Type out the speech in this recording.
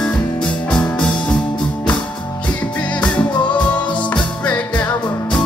Keep it in walls that break down.